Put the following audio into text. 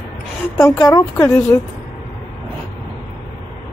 Там коробка лежит.